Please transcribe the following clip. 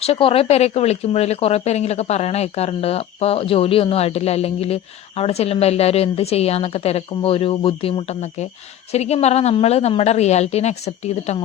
പക്ഷെ കുറേ പേരെയൊക്കെ വിളിക്കുമ്പോഴേ കുറേ പേരെങ്കിലുമൊക്കെ പറയണ കേൾക്കാറുണ്ട്, അപ്പോൾ ജോലിയൊന്നും ആയിട്ടില്ല, അല്ലെങ്കിൽ അവിടെ ചെല്ലുമ്പോൾ എല്ലാവരും എന്ത് ചെയ്യാന്നൊക്കെ തിരക്കുമ്പോൾ ഒരു ബുദ്ധിമുട്ടെന്നൊക്കെ. ശരിക്കും പറഞ്ഞാൽ നമ്മൾ നമ്മുടെ റിയാലിറ്റീനെ അക്സെപ്റ്റ് ചെയ്തിട്ട്.